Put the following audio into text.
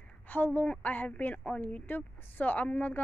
How long I have been on YouTube, so I'm not gonna.